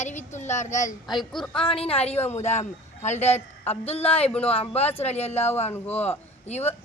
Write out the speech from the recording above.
அறிவித்துள்ளார்கள். அல் குர்ஆனின் அறிவமுதம் ஹல்ரத் அப்துல்லா இப்னு அப்பாஸ் ரலியல்லாஹு அன்ஹு.